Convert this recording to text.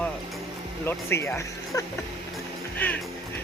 รถเสีย